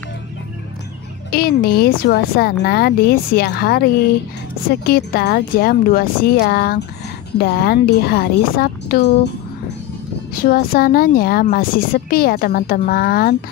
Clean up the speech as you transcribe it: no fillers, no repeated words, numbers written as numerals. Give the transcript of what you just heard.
Ini suasana di siang hari, sekitar jam 2 siang dan di hari Sabtu. Suasananya masih sepi ya teman-teman.